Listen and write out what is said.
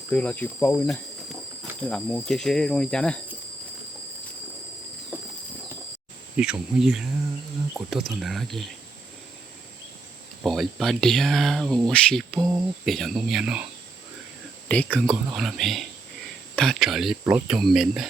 Twg los tsis paub li na. Lam mus kiag seb zoo li cas na. Ib tsoom phooj ywg, kuv tuaj txog ntawm no ces pom ib pab diab ua si puag pem cov ntoo yas no, deb kawg nkaus no pem, thaj tsam li 40 mev na.